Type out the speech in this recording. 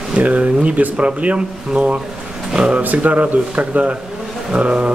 Не без проблем, но всегда радует, когда